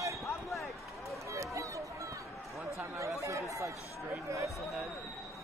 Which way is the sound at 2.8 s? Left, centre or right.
Right.